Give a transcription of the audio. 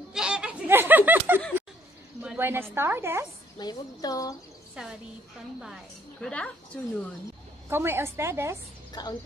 Buenas tardes. May udto. Sawadee Panbay. Good afternoon. Como ustedes? Kaon.